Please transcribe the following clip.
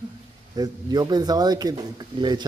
Yo pensaba de que le